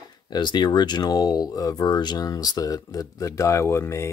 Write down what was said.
as the original versions that Daiwa made.